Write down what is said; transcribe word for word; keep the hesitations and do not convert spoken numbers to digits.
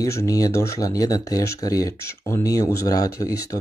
Križu nije došla nijedna teška riječ, on nije uzvratio istom.